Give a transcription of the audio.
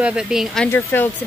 of it being underfilled to